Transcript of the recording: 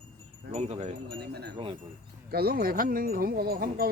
ลงเท่าไหร่ ลงให้เพิ่น ก็ลงให้1,000ผมก็บอกคำเก่า